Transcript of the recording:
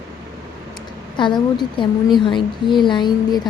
দাদা বৌদি তেমনই হয়, গিয়ে লাইন দিয়ে।